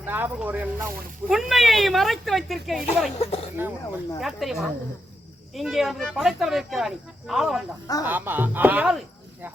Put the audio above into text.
ஞாபகம் ஒரு எல்லாம் ஒண்ணு. உண்மையை மறைத்து வைத்திருக்க இதுவரை யார் தெரியுமா? இங்கே வந்து படைத்தலைவர் இருக்கிறானி ஆள வந்தான். ஆமா. அவன் யாரு?